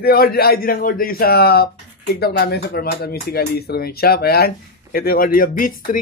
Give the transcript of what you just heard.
Ito yung order ID ng order sa TikTok namin sa Fermata Musical Instrument Shop. Ayan. Ito yung order yung Beats 3.